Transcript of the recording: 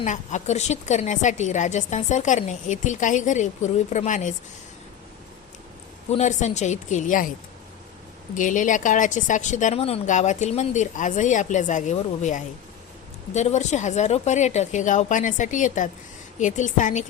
आकर्षित करण्यासाठी राजस्थान सरकारने येथील काही घरे पूर्वीप्रमाणेच पुनर्संचयित केली आहेत. गेलेल्या काळाचे साक्षीदार म्हणून गावातील मंदिर आजही आपल्या जागेवर उभे आहे. दरवर्षी हजारो पर्यटक हे गाव पाहण्यासाठी येतात. येथील स्थानिक.